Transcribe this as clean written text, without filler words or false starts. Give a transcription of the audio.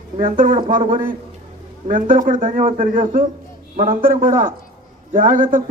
మీ అందరూ కూడా పాల్గొని మీ అందరూ కూడా ధన్యవాదాలు తెలియజేస్తూ మనందరం కూడా జాగ్రత్త.